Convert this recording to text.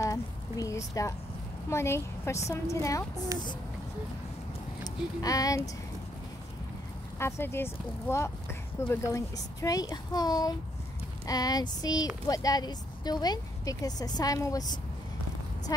We used that money for something else. And after this walk, we were going straight home and see what Dad is doing, because Simon was